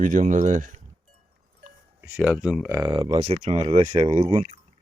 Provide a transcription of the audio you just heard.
Videomda da şey yaptım, bahsettim arkadaşlar, hurgun.